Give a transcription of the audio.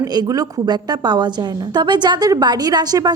এগুলো খুব একটা পাওয়া যায় না। তবে যাদের বাড়ির আশেপাশে।